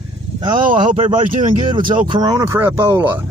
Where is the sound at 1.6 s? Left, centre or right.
Centre.